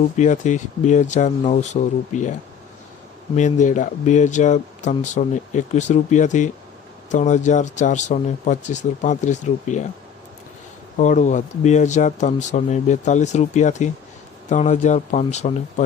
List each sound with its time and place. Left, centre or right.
0.2 s speech: left
3.3 s speech: left
10.9 s speech: left